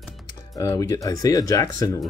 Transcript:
We get Isaiah Jackson